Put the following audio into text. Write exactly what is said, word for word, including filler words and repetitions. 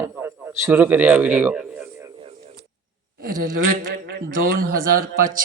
सुरू करूया व्हिडिओ. रेल्वेत दोन हजार पाचशे.